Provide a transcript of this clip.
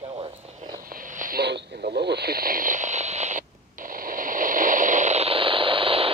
Showers. Lows in the lower 50s.